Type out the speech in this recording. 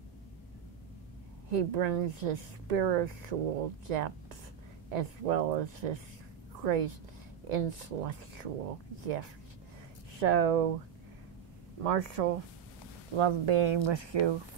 He brings a spiritual depth as well as this great intellectual gift. So, Marshall, love being with you.